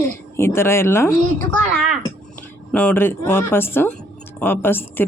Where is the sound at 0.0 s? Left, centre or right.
Centre.